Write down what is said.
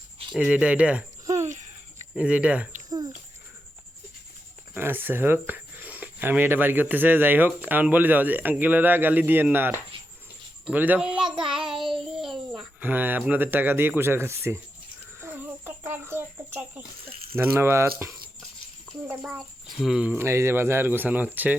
এই যে এটা, এটা, এই যে এটা। আচ্ছা হোক, আমি এটা বাড়ি করতেছি। যাই হোক, এখন বলি দাও যে আঙ্কেলেরা গালি দিয়েন না আর, বলি দাও। হ্যাঁ, আপনাদের টাকা দিয়ে কুষার খাচ্ছি। ধন্যবাদ। এই যে বাজার গোছানো হচ্ছে।